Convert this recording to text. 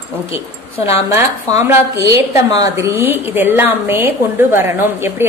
Okay, so நாம ஃபார்முலாக்கு ஏத்த மாதிரி இது எல்லாமே கொண்டு வரணும். எப்படி?